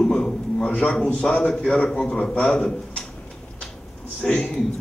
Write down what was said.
Uma jagunçada que era contratada sem